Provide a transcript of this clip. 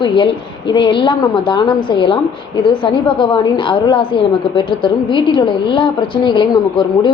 எள் இதையெல்லாம் நம்ம தானம் செய்யலாம். இது சனி பகவானின் அருளாசையை நமக்கு பெற்றுத்தரும். வீட்டில் உள்ள எல்லா பிரச்சனைகளையும் நமக்கு ஒரு முடிவு.